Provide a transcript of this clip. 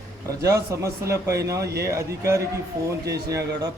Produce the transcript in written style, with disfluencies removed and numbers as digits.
ప్రజా సమస్యలపైన ఏ అధికారికి ఫోన్ చేసినా కూడా.